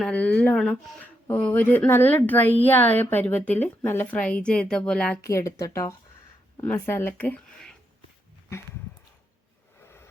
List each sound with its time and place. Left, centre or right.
0.0 s a woman's voice: centre
4.1 s speech: centre
5.2 s speech: left
6.8 s speech: left
9.8 s vehicle: left